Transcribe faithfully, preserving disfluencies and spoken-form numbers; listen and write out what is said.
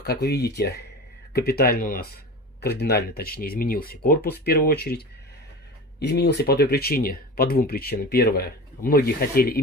Как вы видите, капитально у нас, кардинально точнее, изменился корпус в первую очередь. Изменился по той причине, по двум причинам. Первое, многие хотели.